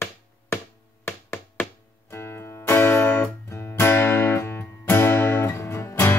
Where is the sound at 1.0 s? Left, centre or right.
Left.